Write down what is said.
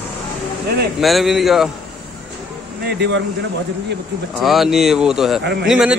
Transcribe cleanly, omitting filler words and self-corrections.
मैंने भी नहीं कहा। नहीं, डिवॉर्मिंग देना बहुत जरूरी है बच्चे। हाँ नहीं वो तो है। नहीं मैंने।